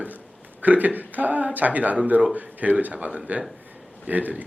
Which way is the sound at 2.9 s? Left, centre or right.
Right.